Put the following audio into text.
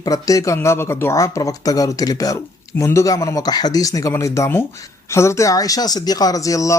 ప్రత్యేకంగా ఒక దుఆ ప్రవక్త గారు తెలిపారు. ముందుగా మనం ఒక హదీస్ని గమనిద్దాము. హజరత్ ఆయిషా సిద్దికా రజియల్లాహు